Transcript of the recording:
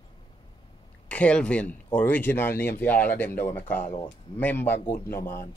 Kelvin, original name for all of them that we call out. Member good no man.